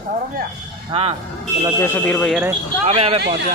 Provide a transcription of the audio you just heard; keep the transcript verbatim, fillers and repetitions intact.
हाँ चलो जय सुधीर भैया रे, अबे अबे पहुँचे।